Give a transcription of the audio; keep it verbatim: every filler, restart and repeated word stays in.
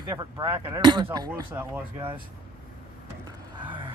Different bracket. I didn't realize how loose that was, guys.